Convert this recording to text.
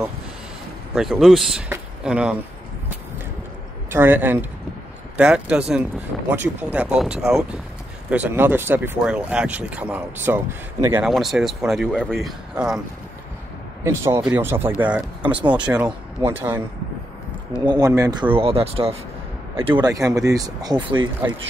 Break it loose and turn it, and that doesn't, once you pull that bolt out, there's another step before it'll actually come out. So, and again, I want to say this when I do every install video and stuff like that. I'm a small channel, one time, one man crew, all that stuff. I do what I can with these. Hopefully I